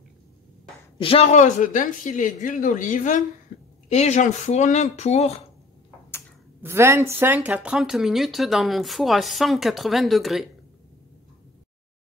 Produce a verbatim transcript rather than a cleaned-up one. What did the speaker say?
J'arrose d'un filet d'huile d'olive et j'enfourne pour vingt-cinq à trente minutes dans mon four à cent quatre-vingts degrés.